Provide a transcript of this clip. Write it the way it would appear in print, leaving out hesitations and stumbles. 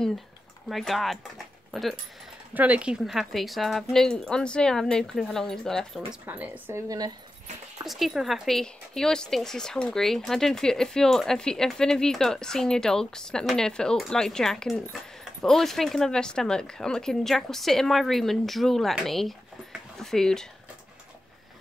My God. I'm trying to keep him happy, so I have no, honestly, I have no clue how long he's got left on this planet, so we're gonna just keep him happy. He always thinks he's hungry. I don't know if any of you got seen your dogs, let me know if it all, like Jack, and but always thinking of their stomach. I'm not kidding, Jack will sit in my room and drool at me for food.